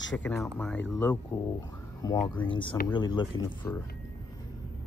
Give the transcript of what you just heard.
Checking out my local Walgreens. I'm really looking for